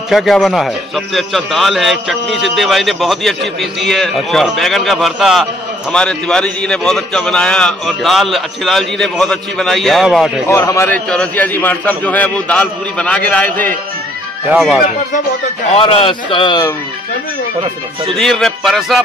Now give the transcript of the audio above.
अच्छा क्या बना है? सबसे अच्छा दाल है, चटनी सिद्धे भाई ने बहुत ही अच्छी पीसी है। अच्छा। और बैगन का भरता हमारे तिवारी जी ने बहुत अच्छा बनाया और दाल अच्छेलाल जी ने बहुत अच्छी बनाई है। क्या बात है। और हमारे चौरसिया जी मास्टर साहब जो है वो दाल पूरी बना के लाए थे। क्या बात है। और सुधीर ने परसा।